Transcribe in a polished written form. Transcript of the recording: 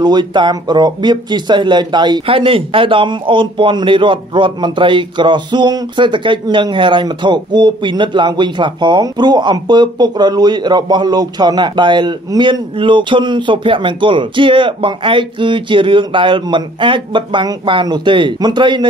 លួយតាមរបៀបជិះសេះលែងដៃ។ ហើយនេះឯកឧត្តមអូន ពាន់មនីរតន៍ រដ្ឋមន្ត្រីក្រសួងសេដ្ឋកិច្ចនិងហិរញ្ញវត្ថុគួរពិនិត្យឡើងវិញខ្លះផង ព្រោះអំពើពុករលួយរបស់លោកឆនៈដែលមានលោកឈុនសុភមង្គលជាបង្អែក គឺជារឿងដែលមិនអាចបិទបាំងបាននោះទេ។ មន្ត្រីនៃ